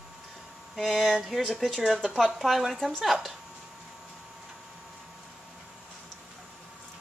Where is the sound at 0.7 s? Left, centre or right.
Centre.